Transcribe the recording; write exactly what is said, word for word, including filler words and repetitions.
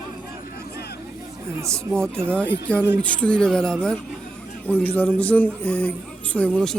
Evet, Malatya'da ilk yarının bitiş düdüğüyle beraber oyuncularımızın e, soyunma odasına